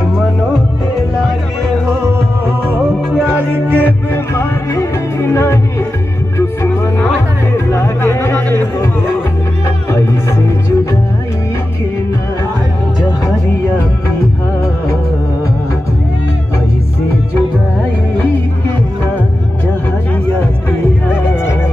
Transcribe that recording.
मनो के लागे हो, प्यार के बीमारी नहीं दुश्मनों के लागे हो। ऐसे जुदाई के ना जहरिया पिहा, ऐसे जुदाई के ना जहरिया पिहा।